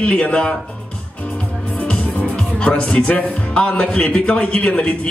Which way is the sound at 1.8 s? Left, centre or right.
Left.